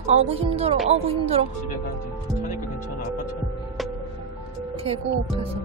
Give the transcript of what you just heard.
아구 힘들어, 아구 힘들어. 집에 가 이제. 차니까 괜찮아. 아빠 차. 개고파서.